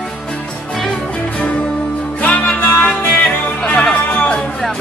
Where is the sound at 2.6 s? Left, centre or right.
Left.